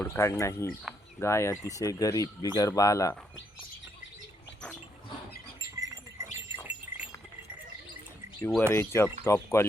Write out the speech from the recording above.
खोडखाड नाही. गाय अतिशय गरीब, बिगर बाला. Pure HF, top quality.